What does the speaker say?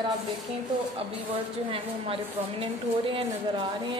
आप देखें तो अभी वर्ड जो हैं वो हमारे प्रोमिनेंट हो रहे हैं, नज़र आ रहे हैं।